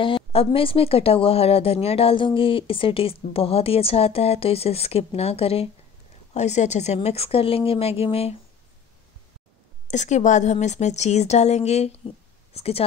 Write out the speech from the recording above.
है। अब मैं इसमें कटा हुआ हरा धनिया डाल दूंगी, इससे टेस्ट बहुत ही अच्छा आता है, तो इसे स्किप ना करें। और इसे अच्छे से मिक्स कर लेंगे मैगी में। इसके बाद हम इसमें चीज़ डालेंगे। इसके